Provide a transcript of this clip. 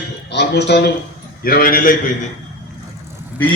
Almost all 20 నెలలు అయిపోయింది.